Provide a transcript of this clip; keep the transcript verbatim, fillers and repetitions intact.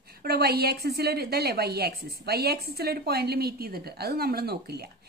ഇവിടെ വൈ ആക്സിസിലൊരു ഇതല്ലേ Y axis, Y ആക്സിസിലൊരു പോയിന്റിൽ മീറ്റ് ചെയ്തിട്ട് അത് നമ്മൾ നോക്കില്ല.